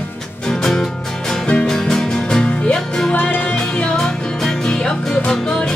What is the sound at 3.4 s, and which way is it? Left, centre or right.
Music, centre.